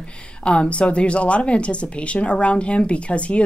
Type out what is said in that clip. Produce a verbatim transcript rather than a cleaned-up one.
Um, so there's a lot of anticipation around him because he